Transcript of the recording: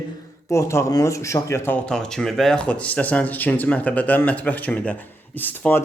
Bu otağımız uşaq yataq otağı kimi və yaxud istəsəniz ikinci mərtəbədə mətbəx kimi də istifadə.